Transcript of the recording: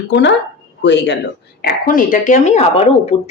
কোনা হয়ে গেল। এখন এটাকে আমি আবারও উপর।